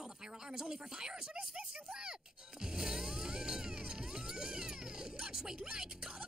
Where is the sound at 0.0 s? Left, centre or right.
Right.